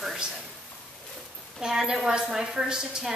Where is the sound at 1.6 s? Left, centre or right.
Centre.